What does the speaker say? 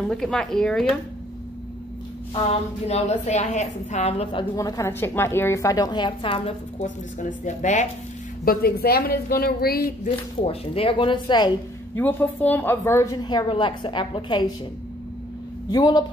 Look at my area. You know, let's say I had some time left. I do want to kind of check my area. If I don't have time left, of course, I'm just going to step back. But the examiner is going to read this portion. They're going to say, you will perform a virgin hair relaxer application. You will